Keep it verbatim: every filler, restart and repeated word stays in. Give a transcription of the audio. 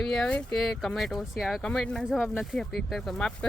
આવે કે કમેન્ટ ઓછી આવે, કમેન્ટના જવાબ નથી આપી શકતા, તો માફ.